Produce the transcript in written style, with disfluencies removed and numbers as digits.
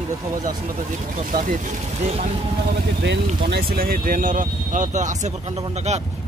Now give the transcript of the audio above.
দেখুৱাব যে আচলতে যি পথৰ দাঁতিত যি পানী নিকাচৰ বাবে যি ড্ৰেইন বনাইছিলে, সেই ড্ৰেইনৰ আছে প্ৰকাণ্ড প্ৰকাণ্ড গাঁত।